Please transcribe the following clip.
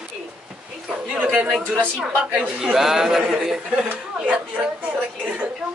Ini udah kayak naik Jurassic Park aja. Tinggi banget gitu ya. Lihat T-Rex gitu.